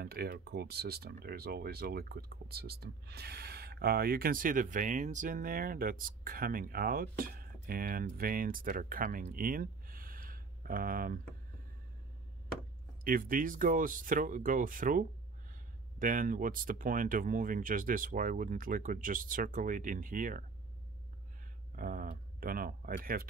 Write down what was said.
Air-cooled system. There is always a liquid-cooled system. You can see the vanes in there that's coming out and vanes that are coming in. If these go through, then what's the point of moving just this? Why wouldn't liquid just circulate in here? Don't know. I'd have